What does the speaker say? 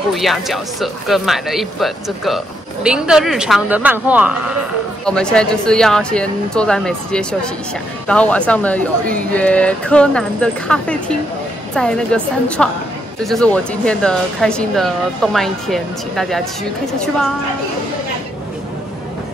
不一样角色，跟买了一本这个零的日常的漫画。我们现在就是要先坐在美食街休息一下，然后晚上呢有预约柯南的咖啡厅，在那个三创。这就是我今天的开心的动漫一天，请大家继续看下去吧。